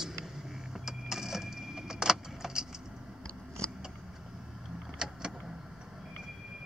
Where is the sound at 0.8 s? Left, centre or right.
Centre.